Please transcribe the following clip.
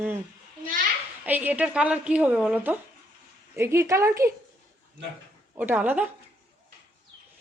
এই এটার কালার কি হবে বলো তো? এ কি কালার কি? না। ওটা আলাদা।